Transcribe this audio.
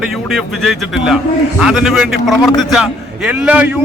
UDF വിജയിച്ചിട്ടില്ല. അതിനുവേണ്ടി പ്രവർത്തിച്ച എല്ലാ